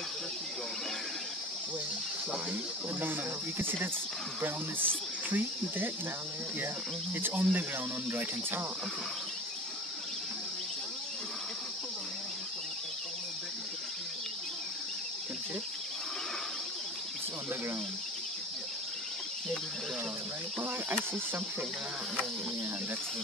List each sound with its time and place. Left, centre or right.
3.0 s speech: right
7.2 s speech: right